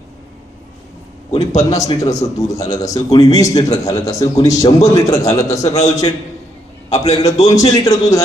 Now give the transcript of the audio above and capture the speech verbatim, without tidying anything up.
कोणी पन्नास लिटरचं दूध घालत असेल, कोणी वीस लिटर घालत असेल, कोणी शंभर लिटर घालत असेल. राहुल शेठ आपल्याकडे दोनशे लिटर दूध.